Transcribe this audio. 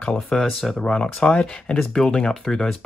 Color first, so the Rhinox Hide, and just building up through those